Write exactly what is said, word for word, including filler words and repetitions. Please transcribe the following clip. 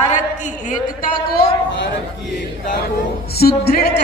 भारत की एकता को भारत की एकता को सुदृढ़।